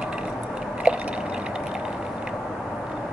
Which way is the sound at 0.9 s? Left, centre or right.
Right.